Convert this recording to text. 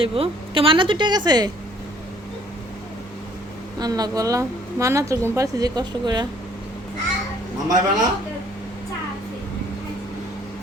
কে মানা তুই গেছে? আল্লাহ গল্লা মানা তো ঘুম পারছি যে কষ্ট করে। মামাই বানা।